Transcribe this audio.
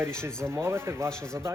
Вирішить замовити, ваша задача.